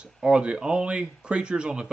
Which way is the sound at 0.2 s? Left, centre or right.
Right.